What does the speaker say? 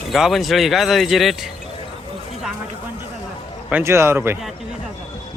गाभण शेळी काय दादाची रेट? 25,000 रुपये.